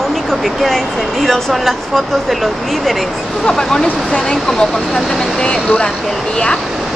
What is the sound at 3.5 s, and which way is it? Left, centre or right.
Speech, centre.